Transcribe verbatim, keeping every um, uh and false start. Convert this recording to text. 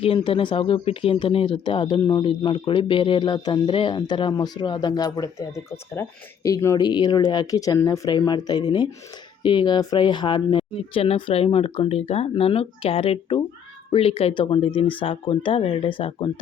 ಅಂತಲೇ ಶಾವಿಗೆ ಉಪ್ಪಿಟ್ಟಿಗೆ ಅಂತಲೇ ಇರುತ್ತೆ, ಅದನ್ನು ನೋಡಿ ಇದು ಮಾಡ್ಕೊಳ್ಳಿ. ಬೇರೆ ಎಲ್ಲ ತಂದರೆ ಒಂಥರ ಮೊಸರು ಆದಂಗೆ ಆಗ್ಬಿಡುತ್ತೆ, ಅದಕ್ಕೋಸ್ಕರ. ಈಗ ನೋಡಿ ಈರುಳ್ಳಿ ಹಾಕಿ ಚೆನ್ನಾಗಿ ಫ್ರೈ ಮಾಡ್ತಾಯಿದ್ದೀನಿ. ಈಗ ಫ್ರೈ ಆದಮೇಲೆ ಚೆನ್ನಾಗಿ ಫ್ರೈ ಮಾಡ್ಕೊಂಡು ಈಗ ನಾನು ಕ್ಯಾರೆಟು ಹುಳ್ಳಿಕಾಯಿ ತೊಗೊಂಡಿದ್ದೀನಿ ಸಾಕು ಅಂತ, ಅವೆರಡೇ ಸಾಕು ಅಂತ.